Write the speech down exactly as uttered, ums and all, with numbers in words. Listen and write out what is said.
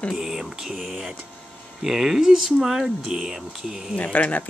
Damn cat. Yeah, who's a smart damn cat? That better not be.